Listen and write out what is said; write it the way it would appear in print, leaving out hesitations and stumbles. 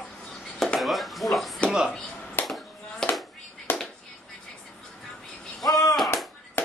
Say what? Bula. Bula. Voila!